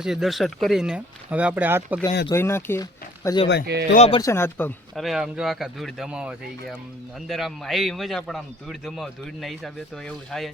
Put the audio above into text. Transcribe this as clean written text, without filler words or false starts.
પછી દર્શન કરીને હવે આપણે હાથ પગ અહીંયા ધોઈ નાખીએ. અજયભાઈ, ધોવા પડશે ને હાથ પગ? અરે આમ જો આખા ધૂળ ધમાવો થઈ ગયા. આમ અંદર આમ આવી મજા, પણ આમ ધૂળ ધમાવો, ધૂળના હિસાબે તો એવું થાય.